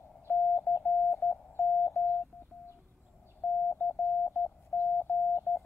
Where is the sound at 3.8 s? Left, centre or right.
Left.